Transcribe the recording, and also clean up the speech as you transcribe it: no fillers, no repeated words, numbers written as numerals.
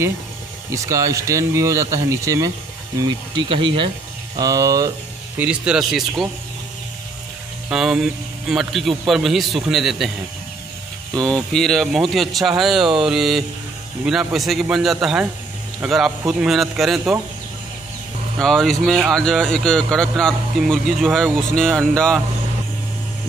इसका स्टैंड भी हो जाता है, नीचे में मिट्टी का ही है। और फिर इस तरह से इसको मटकी के ऊपर में ही सूखने देते हैं। तो फिर बहुत ही अच्छा है और ये बिना पैसे के बन जाता है अगर आप खुद मेहनत करें तो। और इसमें आज एक कड़कनाथ की मुर्गी जो है उसने अंडा।